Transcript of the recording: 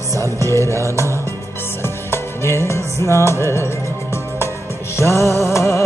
Zabiera nas w nieznane.